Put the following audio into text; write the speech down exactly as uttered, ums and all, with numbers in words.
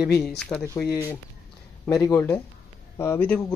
ये भी इसका देखो, ये मैरीगोल्ड है। अभी देखो।